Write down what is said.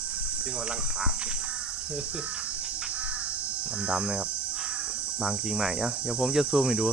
ถึงว่าลังขาด ดำๆนะครับ บางกิ่งไม้อ่ะเดี๋ยวผมจะซูมให้ดู